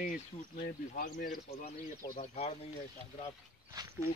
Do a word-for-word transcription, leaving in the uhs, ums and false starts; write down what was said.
Institute में, विभाग में अगर पौधा नहीं है, पौधा झाड़ नहीं है ऐसा ग्राफ्ट, तो।